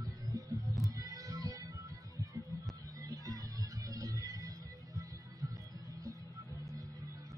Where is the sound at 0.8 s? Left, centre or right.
Right.